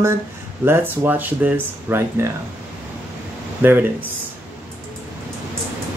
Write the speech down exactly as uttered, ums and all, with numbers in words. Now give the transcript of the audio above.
Let's watch this right now. There it is.